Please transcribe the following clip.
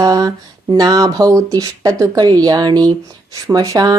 नाभौ तिष्ठतु कल्याणी।